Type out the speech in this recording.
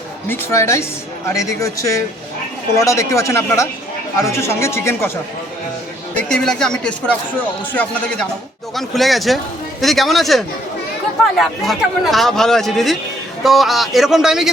Mix fried rice, আর এদিকে হচ্ছে পোলাওটা দেখতে পাচ্ছেন আপনারা, আর হচ্ছে সঙ্গে চিকেন কষা। দেখতে হেভি লাগছে, আমি টেস্ট করে অবশ্যই অবশ্যই আপনাদেরকে জানাবো। দোকান খুলে গেছে। দিদি কেমন আছেন? খুব ভালো, আপনি কেমন আছেন? হ্যাঁ, ভালো আছি দিদি। তো এরকম টাইমে।